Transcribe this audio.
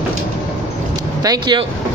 Thank you.